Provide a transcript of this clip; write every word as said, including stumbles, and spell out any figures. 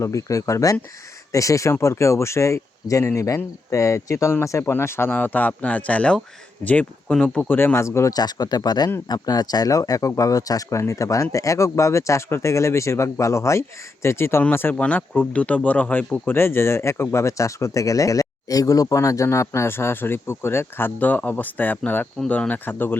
বিক্রয় করবেন, তো সেই সম্পর্কে অবশ্যই জেনে নেবেন। তো চিতল মাছের পোনা সাধারণত আপনারা চাইলেও যে কোনো পুকুরে মাছগুলো চাষ করতে পারেন, আপনারা চাইলেও এককভাবেও চাষ করে নিতে পারেন। তো এককভাবে চাষ করতে গেলে বেশিরভাগ ভালো হয় যে চিতল মাছের পোনা খুব দ্রুত বড় হয় পুকুরে, যে এককভাবে চাষ করতে গেলে। এইগুলো পোনার জন্য আপনারা সরাসরি পুকুরে খাদ্য অবস্থায় আপনারা কোন ধরনের খাদ্যগুলো।